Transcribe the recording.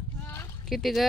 किती ग?